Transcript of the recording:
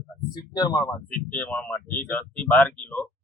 70 મણમાંથી? 70 મણમાંથી 10થી 12 kilo.